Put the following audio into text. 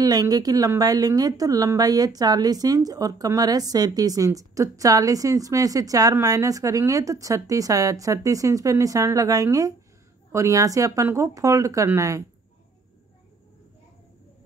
लहंगे की लंबाई लेंगे तो लंबाई है 40 इंच और कमर है 37 इंच। तो 40 इंच में से 4 माइनस करेंगे तो 36 आया। 36 इंच पे निशान लगाएंगे और यहाँ से अपन को फोल्ड करना है।